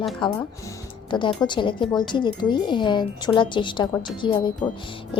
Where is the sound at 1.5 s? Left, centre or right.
Centre.